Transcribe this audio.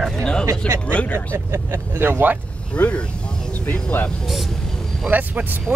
No, those are brooders. They're what? Brooders. Speed flaps. Well, that's what spoils.